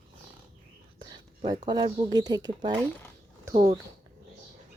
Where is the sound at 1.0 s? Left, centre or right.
Centre.